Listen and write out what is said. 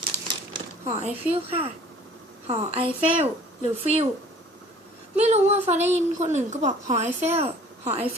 หอไอเฟลค่ะ หอไอเฟล หรือฟิล ไม่รู้ว่าฟ้าได้ยินคนอื่นก็บอกหอไอเฟล หอไอเฟ